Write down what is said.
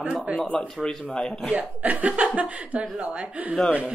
I'm not like Theresa May. I don't. Yeah. Don't lie. No.